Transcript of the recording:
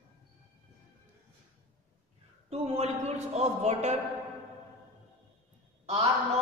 Two molecules of water are